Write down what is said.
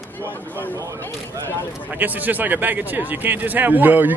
I guess it's just like a bag of chips. You can't just have one. No, you